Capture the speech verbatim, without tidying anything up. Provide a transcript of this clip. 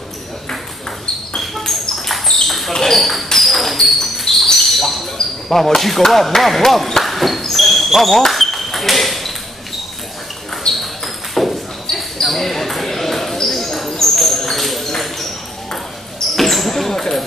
Vamos, chicos, vamos, vamos, vamos. Vamos.